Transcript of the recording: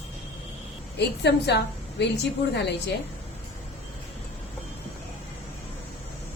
1 चमचा वेलची पूड घालायची आहे.